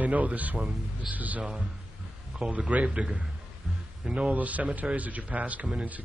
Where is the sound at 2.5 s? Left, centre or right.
Right.